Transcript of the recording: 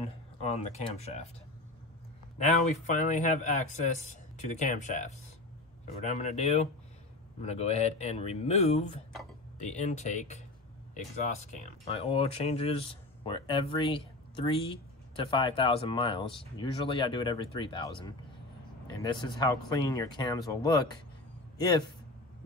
On the camshaft. Now we finally have access to the camshafts. So what I'm gonna do, I'm gonna go ahead and remove the intake exhaust cam. My oil changes were every 3,000 to 5,000 miles. Usually I do it every 3,000. And this is how clean your cams will look if